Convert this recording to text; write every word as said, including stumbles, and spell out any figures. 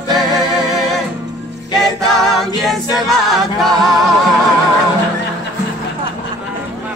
Que también se mata.